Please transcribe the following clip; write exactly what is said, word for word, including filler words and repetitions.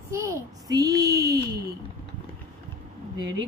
C. C. Very.